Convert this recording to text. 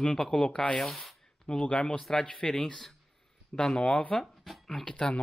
Vamos para colocar ela no lugar, mostrar a diferença da nova. Aqui tá a